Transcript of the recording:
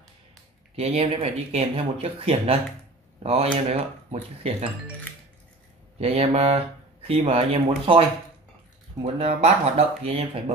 Thì anh em sẽ phải đi kèm theo một chiếc khiển đây. Đó anh em thấy không ạ? Một chiếc khiển này. Thì anh em khi mà anh em muốn soi, muốn bát hoạt động thì anh em phải bấm.